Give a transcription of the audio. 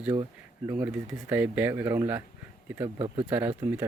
जो डोंगर दिसत आहे बॅकग्राऊंडला, तिथं भरपूर चारा असतो मित्रांनो.